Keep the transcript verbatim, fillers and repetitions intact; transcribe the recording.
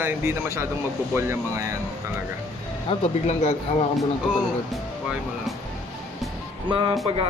Hindi na masyadong magbobol yung mga yan talaga. Ah, to biglang gag- hawakan mo lang ito Oo, talaga. Buhay mo lang. Mapag.